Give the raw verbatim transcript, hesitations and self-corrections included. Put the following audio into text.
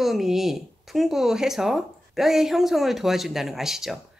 이 풍부해서 뼈의 형성을 도와준다는 거 아시죠?